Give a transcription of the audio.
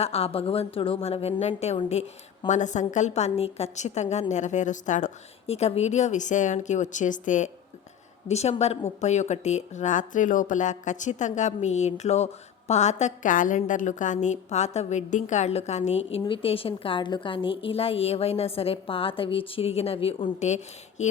ఆ భగవంతుడు మన వెన్నంటే ఉండి మన సంకల్పాన్ని ఖచ్చితంగా నెరవేరుస్తాడు. ఇక వీడియో విషయానికి వచ్చేస్తే, డిసెంబర్ 31 రాత్రి లోపల ఖచ్చితంగా మీ ఇంట్లో పాత క్యాలెండర్లు కానీ, పాత వెడ్డింగ్ కార్డులు కానీ, ఇన్విటేషన్ కార్డులు కానీ, ఇలా ఏవైనా సరే పాతవి చిరిగినవి ఉంటే ఈ